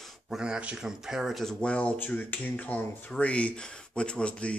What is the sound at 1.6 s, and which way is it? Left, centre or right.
Speech, left.